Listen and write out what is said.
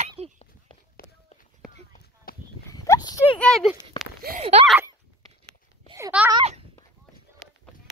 That's chicken! Ah! Ah!